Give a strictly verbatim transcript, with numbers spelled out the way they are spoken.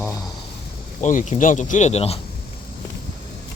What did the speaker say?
아, 어, 이게 김장을 좀 줄여야 되나?